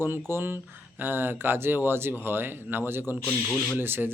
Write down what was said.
কোন কোন কাজে ওয়াজিব হয়, নামাজে কোন কোন ভুল হলে।